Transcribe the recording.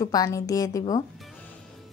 পানি দিয়ে দিব।